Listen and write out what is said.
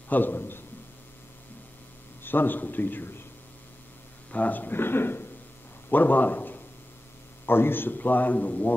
Husbands, Sunday school teachers, pastors, what about it? Are you supplying the